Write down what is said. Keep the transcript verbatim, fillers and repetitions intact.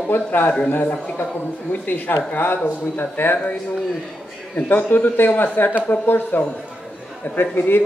Ao contrário, né? Ela fica muito encharcada ou muita terra e não. Então tudo tem uma certa proporção. É preferível.